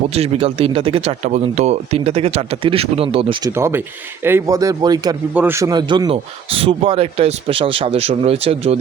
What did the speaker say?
বিকাল 3টা থেকে 4টা পর্যন্ত, 3টা থেকে 4টা 30 পর্যন্ত অনুষ্ঠিত হবে। এই পদের পরীক্ষার প্রিপারেশনের জন্য সুপার একটা স্পেশাল সাজেশন রয়েছে। যদি